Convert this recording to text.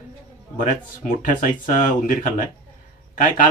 बऱ्याच मोठ्या साईजचा उंदीर खाल्लाय. काय?